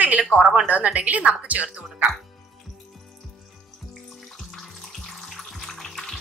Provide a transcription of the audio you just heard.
എന്തെങ്കിലും കുറവുണ്ടെന്നുണ്ടെങ്കിൽ നമുക്ക് ചേർത്ത് കൊടുക്കാം.